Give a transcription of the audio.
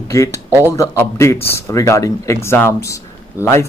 Get all the updates regarding exams, live.